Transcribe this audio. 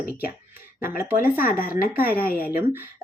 ശ്രമിക്കുക. നമ്മളെപ്പോലെ സാധാരണക്കാരായാലും.